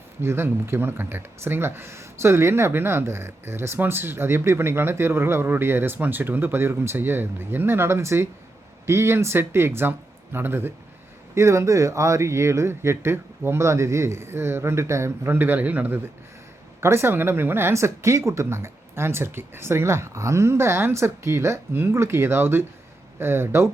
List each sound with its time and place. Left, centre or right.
0.2 s speech: right
11.3 s speech: right
16.8 s speech: right